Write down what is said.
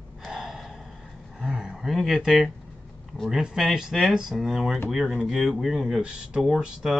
All right, we're gonna get there. We're gonna finish this, and then we are gonna go store stuff.